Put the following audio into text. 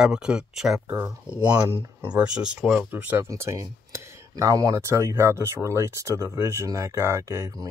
Habakkuk chapter 1, verses 12 through 17. Now I want to tell you how this relates to the vision that God gave me.